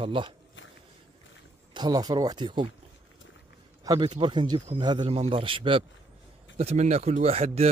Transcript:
الله تهلا في روحتكم. حبيت برك نجيبكم لهذا المنظر الشباب. نتمنى كل واحد.